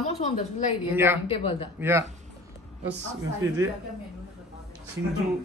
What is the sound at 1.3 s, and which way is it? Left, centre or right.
Speech, centre.